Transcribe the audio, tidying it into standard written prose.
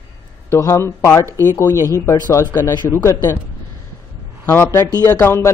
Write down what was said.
तो हम part A को यहीं पर सॉल्व करना शुरू करते हैं। हम अपना टी अकाउंट।